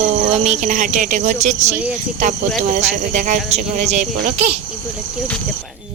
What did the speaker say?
আমি এখানে হাঁটে হাঁটে ঘর যাচ্ছি, তারপর তোমাদের সাথে দেখা হচ্ছে ঘরে যাই পর। ওকে, এগুলো কেউ নিতে পারে।